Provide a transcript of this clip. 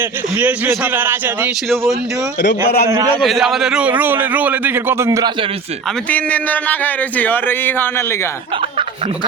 বৃহস্পতিবার আশা দিয়েছিল বন্ধু। রোববার আমি ভিডিও এই যে আমাদের রোল এদিকে কতদিন ধরে আশা রয়েছে। আমি 3 দিন ধরে না খাই রয়েছি ওর ই খাওয়ানোর লিগা।